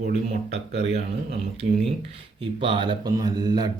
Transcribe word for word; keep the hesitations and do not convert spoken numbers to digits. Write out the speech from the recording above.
പൊളി മുട്ടക്കറിയാണ്. നമുക്കിനി ഈ പാലപ്പം നല്ല.